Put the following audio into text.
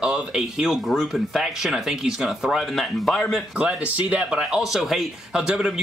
of a heel group and faction. I think he's going to thrive in that environment. Glad to see that, but I also hate how WWE